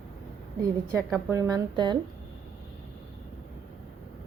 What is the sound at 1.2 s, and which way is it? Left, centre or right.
Speech, centre.